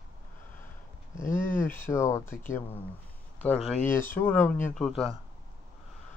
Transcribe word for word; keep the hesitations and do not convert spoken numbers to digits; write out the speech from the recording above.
И все, вот таким. Также есть уровни тут.